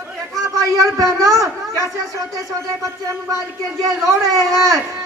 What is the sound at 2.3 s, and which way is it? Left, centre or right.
Speech, right.